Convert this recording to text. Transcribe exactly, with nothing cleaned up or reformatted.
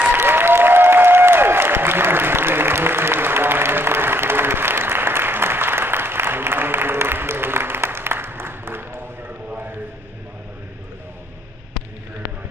All incredible riders, it's been my pleasure to coach all of them. Thank you very much.